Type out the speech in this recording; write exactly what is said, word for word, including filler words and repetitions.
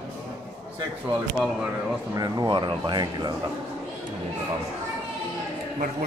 Seksuaalipalveluiden ostaminen nuorelta henkilöltä. Niin, tota, mä nyt.